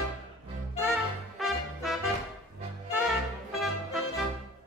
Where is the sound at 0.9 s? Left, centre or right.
Centre.